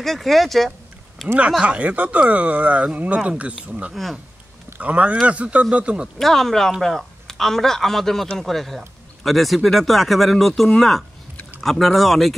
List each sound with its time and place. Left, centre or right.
0.0 s a man's voice: centre
1.6 s speech: centre
3.9 s a man's voice: centre
4.7 s a man's voice: centre
6.1 s a man's voice: centre